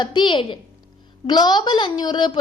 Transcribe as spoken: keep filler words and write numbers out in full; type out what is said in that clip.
ഏഴ്. ഗ്ലോബൽ അഞ്ഞൂറ്.